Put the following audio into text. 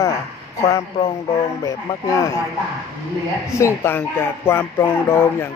ความปรองดองแบบมักง่าย ซึ่งต่างจากความปรองดองอย่าง